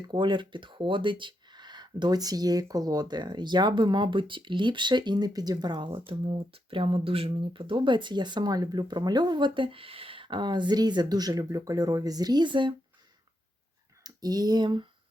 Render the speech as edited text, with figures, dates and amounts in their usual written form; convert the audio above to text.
Колір підходить до цієї колоди. Я би, мабуть, ліпше і не підібрала, тому от прямо дуже мені подобається. Я сама люблю промальовувати зрізи, дуже люблю кольорові зрізи. І